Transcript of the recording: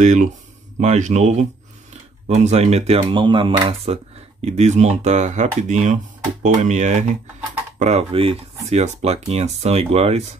Modelo mais novo. Vamos aí meter a mão na massa e desmontar rapidinho o PowMr para ver se as plaquinhas são iguais.